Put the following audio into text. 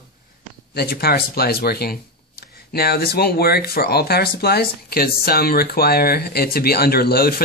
that your power supply is working. Now, this won't work for all power supplies, because some require it to be under load for